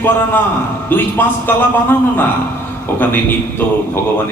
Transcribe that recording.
করা না, 2-5 তালা বানানো না, ওখানে নিত্য ভগবানের।